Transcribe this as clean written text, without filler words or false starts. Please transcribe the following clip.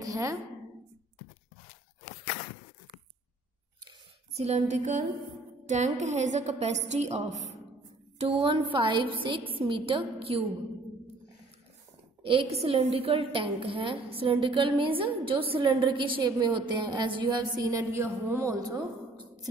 है। Cylindrical tank has a capacity of 2156 meter cube. एक cylindrical tank है, cylindrical means जो सिलेंडर की शेप में होते हैं, as you have seen at your home also.